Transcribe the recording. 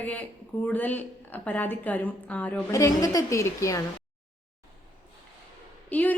കൂടുതൽ പരാതിക്കാരും ആരോപണം രംഗത്തെത്തിയിരിക്കുകയാണ്. ഈ ഒരു